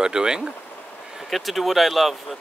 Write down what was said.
Are doing? I get to do what I love.